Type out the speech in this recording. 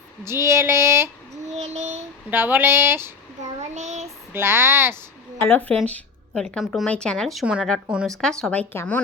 GLA GLA double S double S glass. Hello friends, welcome to my channel Sumana.Anushka. সবাই কেমন?